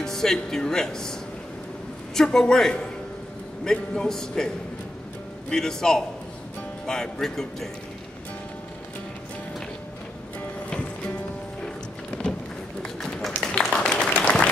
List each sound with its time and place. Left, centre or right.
0.0 s speech: centre
2.1 s a man's voice: centre
5.5 s a man's voice: centre
10.7 s music: centre
12.1 s a sound: centre
12.8 s run: centre
13.4 s a sound: centre